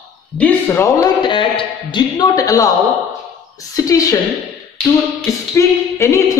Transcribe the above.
This Rowlatt Act did not allow citizen to speak anything.